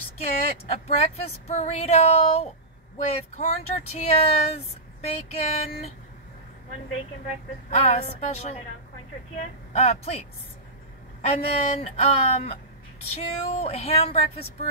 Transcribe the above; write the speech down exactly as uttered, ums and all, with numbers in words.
Get a breakfast burrito with corn tortillas, bacon. One bacon breakfast burrito. Uh, special. You want it on corn tortillas? Uh, please. And then um, two ham breakfast burritos.